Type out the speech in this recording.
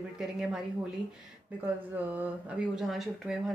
Celebrate करेंगे हमारी Holi, because अभी वो जहाँ शिफ्ट हुए हैं वहाँ।